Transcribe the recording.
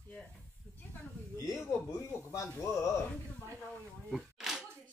예. 그 째가는 거 얘고 뭐이고 그만둬. 연기도 많이 나오요.